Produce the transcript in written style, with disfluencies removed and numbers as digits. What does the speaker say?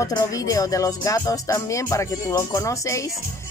Otro video de los gatos también para que tú lo conocéis.